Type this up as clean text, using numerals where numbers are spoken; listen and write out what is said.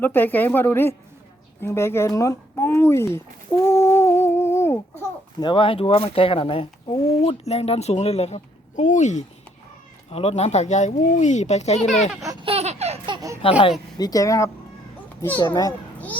รถไปไกลให้พ่อดูดิ ยิงไปไกลตรงนู้นอุ้ยอู้ เดี๋ยวว่าให้ดูว่ามันไกลขนาดไหนอู้แรงดันสูงเลยเหรอครับอุ้ย เอารถน้ำผักยายอุ้ยไปไกลจังเลย อะไรดีใจไหมครับ ดีใจไหม